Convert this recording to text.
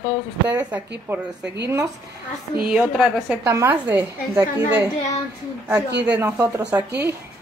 Todos ustedes aquí por seguirnos y otra receta más de aquí de nosotros aquí.